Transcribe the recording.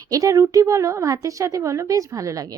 এটা রুটি বলো, ভাতের সাথে বলো, বেশ ভালো লাগে।